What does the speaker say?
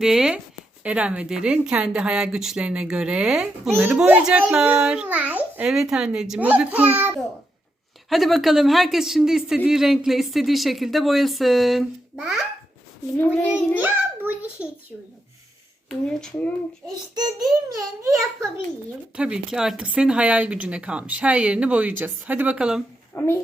Eren ve Derin kendi hayal güçlerine göre bunları boyayacaklar. Evim var. Evet anneciğim, o bir kum. Hadi bakalım, herkes şimdi istediği renkle istediği şekilde boyasın. Ben Bunun rengini bunu seçiyorum. Bunu açamam ki. İstediğim yeri yapabileyim. Tabii ki artık senin hayal gücüne kalmış. Her yerini boyayacağız. Hadi bakalım. Ama.